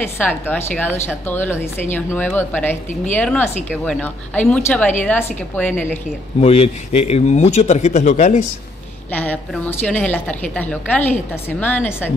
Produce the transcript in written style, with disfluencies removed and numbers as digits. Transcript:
Exacto, ha llegado ya todos los diseños nuevos para este invierno, así que bueno, hay mucha variedad, así que pueden elegir. Muy bien. ¿Muchas tarjetas locales? Las promociones de las tarjetas locales esta semana, exactamente.